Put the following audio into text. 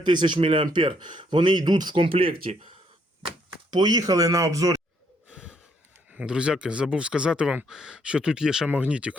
Тисяч мА. Вони йдуть в комплекті. Поїхали на обзор. Друзяки, забув сказати вам, що тут є ще магнітик.